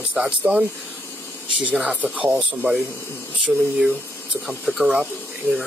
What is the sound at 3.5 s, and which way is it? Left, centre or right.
Speech, centre.